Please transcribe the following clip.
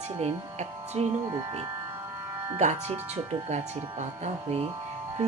ছিলেন এক তৃণরূপে, গাছের ছোট গাছের পাতা হয়ে।